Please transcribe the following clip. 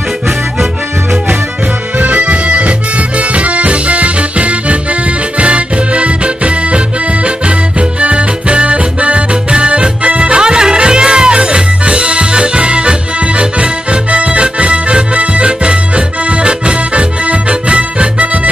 ¡Hola, River!